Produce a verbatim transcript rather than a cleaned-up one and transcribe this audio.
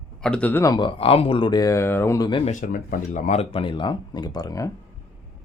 அடுத்தது நம்ம ஆம்ஹோலுடைய ரவுண்டுமே மெஷர்மெண்ட் பண்ணிடலாம், மார்க் பண்ணிடலாம். நீங்கள் பாருங்கள்.